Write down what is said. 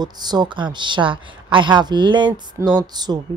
Talk am sha. I have learnt not to.